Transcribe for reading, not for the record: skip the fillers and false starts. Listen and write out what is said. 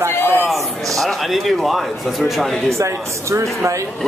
I need new lines. That's what we're trying to do. Say, Struth, mate.